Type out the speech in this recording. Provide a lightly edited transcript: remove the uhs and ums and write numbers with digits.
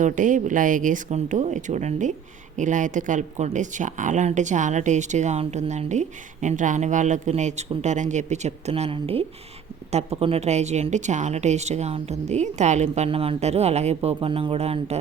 తోటి ఇలా ఎగేసుకుంటూ చూడండి, ఇలా అయితే కలుపుకోండి. చాలా అంటే చాలా టేస్టీగా ఉంటుందండి. నేను రాని వాళ్ళకు నేర్చుకుంటారని చెప్పి చెప్తున్నానండి. తప్పకుండా ట్రై చేయండి, చాలా టేస్టీగా ఉంటుంది. తాలింపు అన్నం అంటారు, అలాగే పోపు అన్నం కూడా అంటారు.